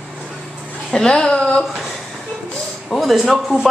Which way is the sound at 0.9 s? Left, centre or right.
Centre.